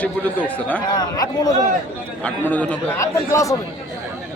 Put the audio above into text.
পর্যন্ত উঠছে না? হ্যাঁ, 8 মণ ওজন হবে। 8 মণ ওজন হবে। 8 মণ প্লাস হবে।